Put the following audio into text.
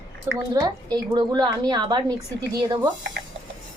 তো বন্ধুরা, এই গুঁড়োগুলো আমি আবার মিক্সিতে দিয়ে দেবো।